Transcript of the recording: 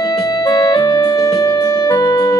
(no speech)